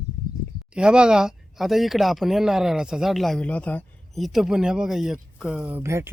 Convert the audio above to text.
ह्या बघा, आता इकडं आपण या नारळाचा झाड लावला होता. इथं पण ह्या बघा एक भेटला.